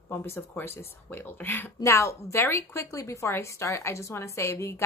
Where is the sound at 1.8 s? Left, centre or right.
Left.